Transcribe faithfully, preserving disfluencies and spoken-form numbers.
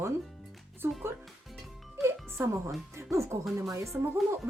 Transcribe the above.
Цукор і самогон. Ну, в кого немає самогону,